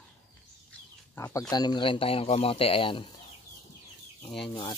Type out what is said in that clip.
Nakapagtanim na rin tayo ng kamote. Ayan. Ayan yung